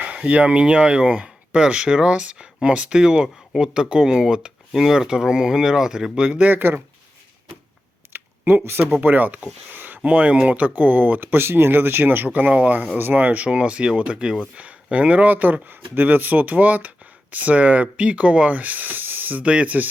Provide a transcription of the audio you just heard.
Я міняю перший раз мастило от такому от інверторному генераторі Black Decker. Ну, все по порядку. Маємо такого от, постійні глядачі нашого каналу знають, що у нас є отакий от генератор 900 Вт. Це пікова, здається,